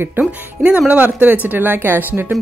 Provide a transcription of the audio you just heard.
കിട്ടും. ഇനി നമ്മൾ വറുത്ത് വെച്ചിട്ടുള്ള കാഷ്നട്ടും